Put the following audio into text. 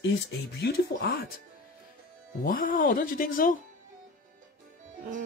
Is a beautiful art. Wow, don't you think so?